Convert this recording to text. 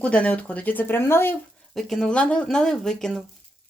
Куди не відходить. Оце прям налив, викинув, налив, викинув.